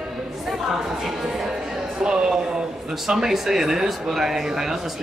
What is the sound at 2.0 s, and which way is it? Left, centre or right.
Speech, centre.